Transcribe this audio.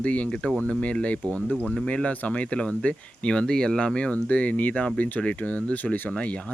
என்கிட்ட ஒன்றுமே இல்லை, இப்போ வந்து ஒன்றுமே இல்லாத சமயத்தில் வந்து நீ வந்து எல்லாமே வந்து நீ தான் அப்படின்னு சொல்லிட்டு வந்து சொல்லி சொன்னால் யார்.